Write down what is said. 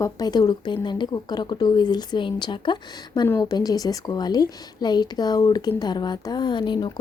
పప్పు అయితే ఉడికిపోయిందండి. కుక్కర్ ఒక 2 విజిల్స్ వేయించాక మనం ఓపెన్ చేసేసుకోవాలి. లైట్గా ఉడికిన తర్వాత నేను.